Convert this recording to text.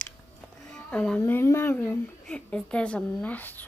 And I'm in my room. There's a mess.